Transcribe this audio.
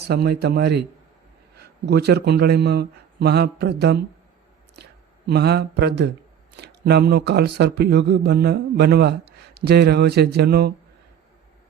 સમય તમારી ગોચર કુંડળીમાં મહાપ્રદ નામનો કાલસર્પ યોગ બનવા જઈ રહ્યો છે, જેનો